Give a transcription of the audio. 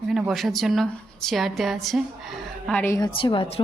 এখানে বসার জন্য চেয়ার দেওয়া আছে। আর এই হচ্ছে বাথরুম।